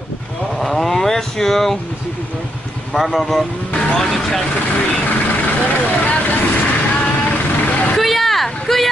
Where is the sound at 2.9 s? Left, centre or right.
Centre.